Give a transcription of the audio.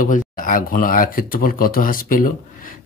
আর ঘন আর ক্ষেত্রফল কত হ্রাস পেল?